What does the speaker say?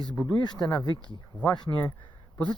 Zbudujesz te nawyki właśnie.